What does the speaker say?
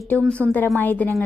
ഏറ്റവും സുന്ദരമായ ദിനങ്ങൾ.